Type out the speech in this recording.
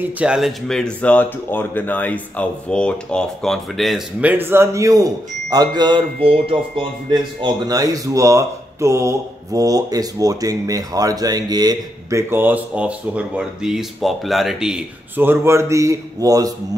Challenged Mirza to organize a vote of confidence. Mirza knew अगर vote of confidence organize हुआ तो वो इस वोटिंग में हार जाएंगे because of Suhrawardy's popularity. Suhrawardy was